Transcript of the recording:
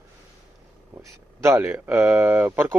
Ось. Далі. Паркування.